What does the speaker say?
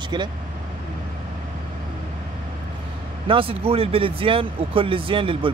مشكلة. ناس تقول البلد زين وكل الزين للبلبل.